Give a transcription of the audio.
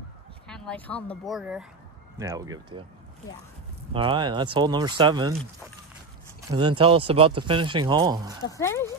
It's kind of like on the border. Yeah, we'll give it to you. Yeah. All right, that's hole number 7. And then tell us about the finishing hole. The finishing